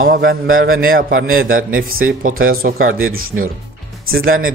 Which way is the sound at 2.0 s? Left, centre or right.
Right.